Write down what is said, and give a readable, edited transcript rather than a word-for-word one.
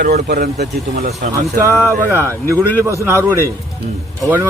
रोडपर्यंतची तुम्हाला समस्या आमचा बघा, निगडोलीपासून हा रोड आहे. वन.